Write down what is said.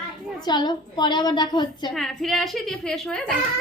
চলো পরে আবার দেখা হচ্ছে। হ্যাঁ, ফিরে আসি দিয়ে ফ্রেশ হয়ে।